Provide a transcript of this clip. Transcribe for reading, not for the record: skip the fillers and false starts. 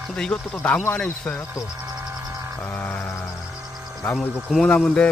근데 이것도 또 나무 안에 있어요. 또. 아, 나무 이거 고무나무인데.